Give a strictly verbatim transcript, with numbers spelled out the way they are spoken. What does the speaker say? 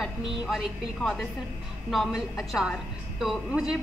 चटनी और एक पे लिखा होता है सिर्फ नॉर्मल अचार। तो मुझे।